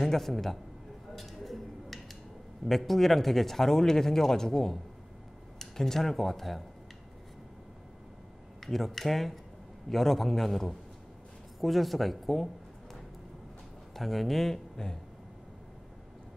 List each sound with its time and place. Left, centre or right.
0.0 s a man's voice: centre
1.1 s a sound: centre
2.6 s speech: centre
8.6 s a man's voice: centre
13.9 s a man's voice: centre
14.8 s speech: centre